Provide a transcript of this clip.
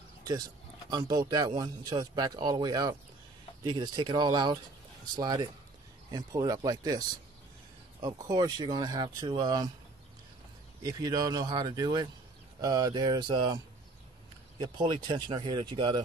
Just unbolt that one until it's back all the way out. You can just take it all out, slide it, and pull it up like this. Of course, you're going to have to, if you don't know how to do it, there's your pulley tensioner here that you got to